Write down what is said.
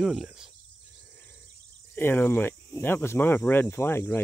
Doing this? And I'm like, that was my red flag right.